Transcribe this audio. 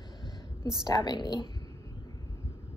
And stabbing me.